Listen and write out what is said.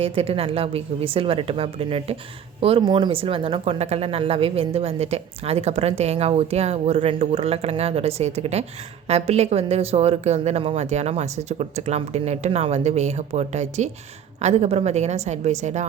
சேர்த்துட்டு நல்லா விசில் வரட்டுமே அப்படின்னுட்டு ஒரு 3 விசில் வந்தோடனே கொண்டக்கடலை நல்லாவே வெந்து வந்துட்டு அதுக்கப்புறம் தேங்காய் ஊற்றி ஒரு 2 உருளைக்கிழங்கு அதோட சேர்த்துக்கிட்டேன். பிள்ளைக்கு வந்து சோறுக்கு வந்து நம்ம மத்தியானம் மசிச்சு கொடுத்துக்கலாம் அப்படின்னுட்டு நான் வந்து வேக போட்டாச்சு. அதுக்கப்புறம் பார்த்திங்கன்னா சைட் பை சைடாக.